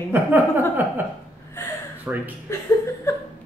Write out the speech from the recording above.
Freak.